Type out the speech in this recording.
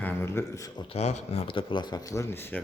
Təmirli 3 otaq, nəqdə pula satılır, nisyə.